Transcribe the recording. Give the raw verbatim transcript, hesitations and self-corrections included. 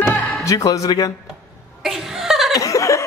Did you close it again?